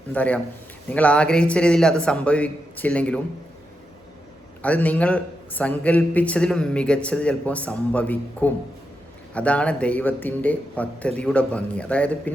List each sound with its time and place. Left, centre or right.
0.1 s a man's voice: centre
4.6 s a man's voice: centre